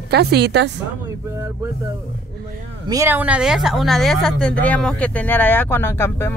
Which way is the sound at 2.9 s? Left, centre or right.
Centre.